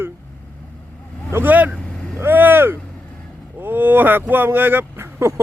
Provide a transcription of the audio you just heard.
ยกขึ้น เออ โอ้หาความไงครับ